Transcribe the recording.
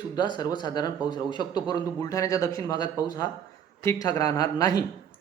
सुद्धा सर्वसाधारण पाऊस राहू शकतो, परंतु बुलढाण्याच्या दक्षिण भागात पाऊस हा ठीकठाक राहणार नाही.